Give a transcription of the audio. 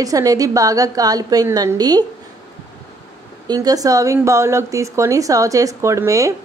అనేది బాగా కాలిపోయిందండి. ఇంకా సర్వింగ్ బౌల్లోకి తీసుకొని సర్వ్ చేసుకోవడమే.